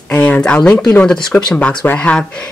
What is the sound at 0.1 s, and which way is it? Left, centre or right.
Speech, centre.